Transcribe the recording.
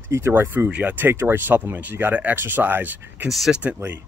Eat the right foods. You got to take the right supplements. You got to exercise consistently.